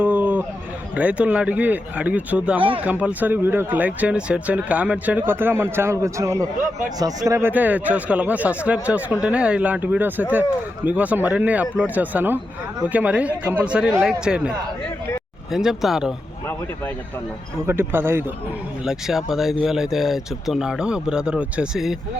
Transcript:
రైతులను అడిగి అడిగి చూద్దాము. కంపల్సరీ వీడియోకి లైక్ చేయండి, షేర్ చేయండి, కామెంట్ చేయండి. కొత్తగా మన ఛానల్కి వచ్చిన వాళ్ళు సబ్స్క్రైబ్ అయితే చేసుకోవాలి. సబ్స్క్రైబ్ చేసుకుంటేనే ఇలాంటి వీడియోస్ అయితే మీకోసం మరిన్ని అప్లోడ్ చేస్తాను. ఓకే, మరి కంపల్సరీ లైక్ చేయండి. ఏం చెప్తున్నారు? 1.15 చెప్తున్నా. 1.15, 1,15,000 అయితే చెప్తున్నాడు బ్రదర్ వచ్చేసి.